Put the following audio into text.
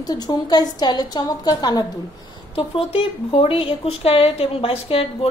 কিন্তু ঝুমকা স্টাইলের চমৎকার কানের দুল। তো প্রতি ভরি 21 ক্যারেট এবং 22 ক্যারেট।